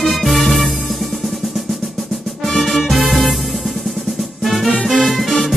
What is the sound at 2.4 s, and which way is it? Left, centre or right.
Music, centre.